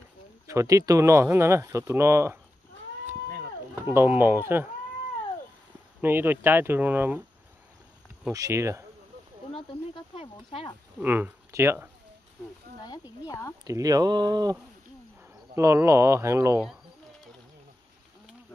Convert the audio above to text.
Chỗ tí tu nó thế nào nè, chỗ tu nó đầu màu thế. Nó ít đôi trái tu nó một xí rồi. Ừ, chị ạ. Thì liễu lo lo hàng lò.